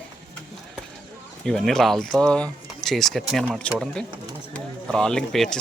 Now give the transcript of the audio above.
ఇవన్నీ రాళ్ళతో చేసి కట్టినాయి అనమాట. చూడండి, రాళ్ళు ఇంక పేర్చి.